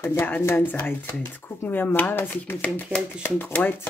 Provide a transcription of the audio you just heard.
Von der anderen Seite. Jetzt gucken wir mal, was ich mit dem keltischen Kreuz